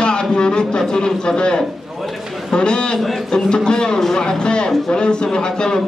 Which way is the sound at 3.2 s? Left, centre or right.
Left.